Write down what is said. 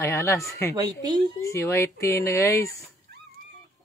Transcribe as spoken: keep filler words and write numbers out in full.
Ay alas. Whitey. Si Whitey na guys.